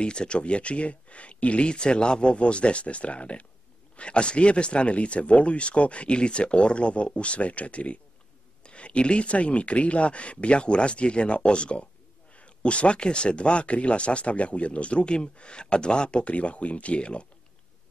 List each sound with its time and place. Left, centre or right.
0.0 s speech: left